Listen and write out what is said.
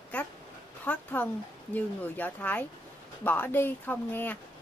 Cách thoát thân như người Do Thái, bỏ đi không nghe.